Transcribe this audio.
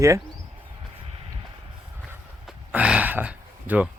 છે. જો.